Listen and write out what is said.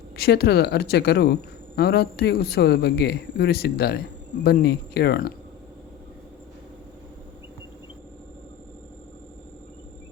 ಕ್ಷೇತ್ರದ ಅರ್ಚಕರು ನವರಾತ್ರಿ ಉತ್ಸವದ ಬಗ್ಗೆ ವಿವರಿಸಿದ್ದಾರೆ. ಬನ್ನಿ ಕೇಳೋಣ.